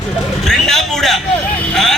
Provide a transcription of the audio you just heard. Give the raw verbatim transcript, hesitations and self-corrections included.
రెండా మూడా? ఆ?